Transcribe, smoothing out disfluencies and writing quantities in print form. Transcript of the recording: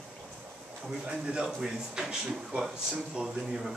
And we've ended up with actually quite a simple linear